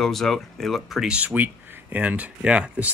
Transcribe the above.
Those out, they look pretty sweet. And yeah, this